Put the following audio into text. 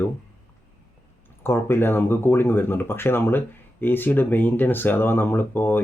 കുഴപ്പമില്ല, നമുക്ക് കൂളിംഗ് വരുന്നുണ്ട്. പക്ഷേ നമ്മൾ AC-യുടെ മെയിന്റനൻസ് അഥവാ നമ്മളിപ്പോൾ